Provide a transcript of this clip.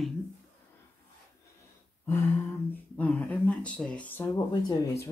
Alright, we'll match this. So what we do is